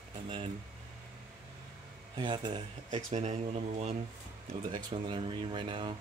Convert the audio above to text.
And then I got the X-Men Annual number 1 of the X-Men that I'm reading right now.